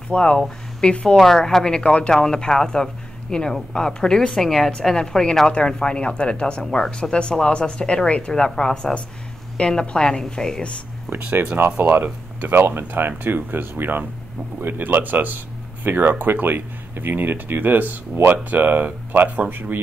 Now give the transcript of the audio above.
Flow before having to go down the path of, producing it and then putting it out there and finding out that it doesn't work. So this allows us to iterate through that process in the planning phase. Which saves an awful lot of development time too, because we don't, it lets us figure out quickly if you needed to do this, what platform should we